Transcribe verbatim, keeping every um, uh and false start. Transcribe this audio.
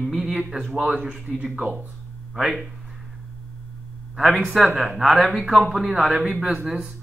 Immediate as well as your strategic goals, right? Having said that, not every company, not every business.